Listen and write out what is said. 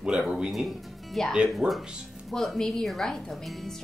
Whatever we need. Yeah. It works. Well, maybe you're right, though. Maybe his